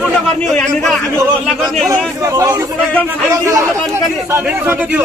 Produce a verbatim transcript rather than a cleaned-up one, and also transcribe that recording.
गर्ने हो यहाँनिर, हामी हल्ला गर्ने होइन, एकदम शान्तिपूर्ण तरिकाले।